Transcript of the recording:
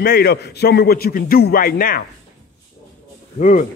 Made of. Show me what you can do right now. Good.